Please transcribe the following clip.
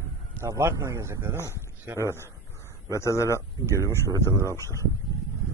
Ya Bartın'a gelecekler değil mi? Şey Evet. Veterinere geliyormuş, veteriner almışlar.